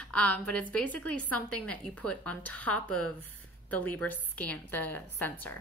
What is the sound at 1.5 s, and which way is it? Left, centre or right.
Speech, centre.